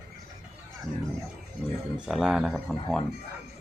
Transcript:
นี่เป็นศาลานะครับฮ้อนๆ